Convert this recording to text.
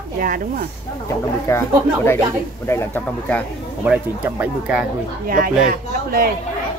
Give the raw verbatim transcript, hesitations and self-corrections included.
Dạ đúng rồi. một trăm năm mươi k. Bên đây là gì? Bên đây là một trăm năm mươi k, còn bên đây thì một trăm bảy mươi k thôi. lốc lê. Dạ, Dạ, lốc lê.